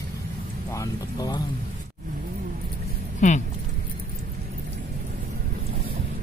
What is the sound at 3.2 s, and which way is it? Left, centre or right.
Speech, left.